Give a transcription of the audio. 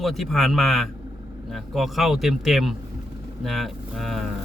งวดที่ผ่านมานะก็เข้าเต็มๆนะ